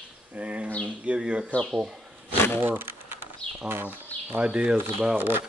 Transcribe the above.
And give you a couple more ideas about what's